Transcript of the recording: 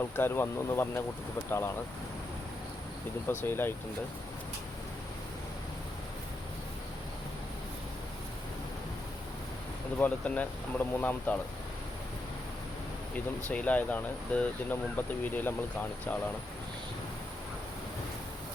ആൾക്കാർ വന്നു എന്ന് പറഞ്ഞ കൂട്ടത്തിൽപ്പെട്ട ആളാണ്. ഇതിപ്പോൾ സെയിലായിട്ടുണ്ട്. അതുപോലെ തന്നെ നമ്മുടെ മൂന്നാമത്തെ ആൾ, ഇതും സെയിലായതാണ്. ഇതിന്റെ മുമ്പത്തെ വീഡിയോയിൽ നമ്മൾ കാണിച്ച ആളാണ്.